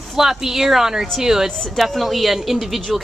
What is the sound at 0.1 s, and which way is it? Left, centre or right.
A woman's voice, centre.